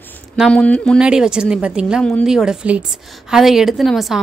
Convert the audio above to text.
நான் முன்னாடி வச்சுருந்தேன் பார்த்தீங்களா முந்தியோட ஃப்ளீட்ஸ், அதை எடுத்து நம்ம